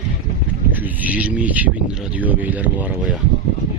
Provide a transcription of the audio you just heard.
322 bin lira diyor beyler bu arabaya.